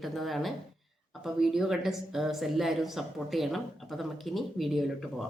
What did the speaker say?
കിട്ടുന്നതാണ്. അപ്പോൾ വീഡിയോ കണ്ട് എല്ലാവരും സപ്പോർട്ട് ചെയ്യണം. അപ്പോൾ നമുക്കിനി വീഡിയോയിലോട്ട് പോകാം.